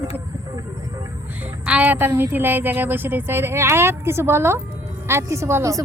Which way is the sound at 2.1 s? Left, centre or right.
Right.